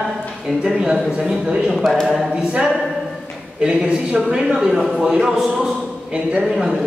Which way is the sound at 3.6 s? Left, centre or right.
Right.